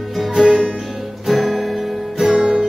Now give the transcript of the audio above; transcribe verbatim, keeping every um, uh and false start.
อยากมีเธอเข้า